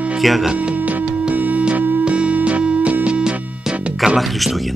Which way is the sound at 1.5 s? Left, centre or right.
Right.